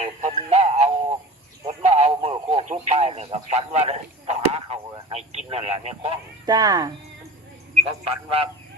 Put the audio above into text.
เพิ่นมาเอามื้อโค้งสุดท้ายเนี่ยก็ฝันว่าได้ต้องหาเขาวให้กินนั่นล่ะแม่คอง จ้า เขาฝันว่า